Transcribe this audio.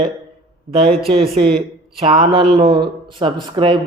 దయచేసి ఛానల్ను సబ్స్క్రైబ్.